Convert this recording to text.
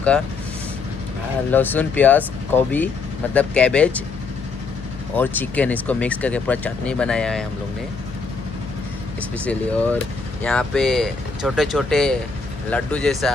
का लहसुन, प्याज, गोभी मतलब कैबेज और चिकन, इसको मिक्स करके पूरा चटनी बनाया है हम लोग ने स्पेशली। और यहाँ पे छोटे छोटे लड्डू जैसा।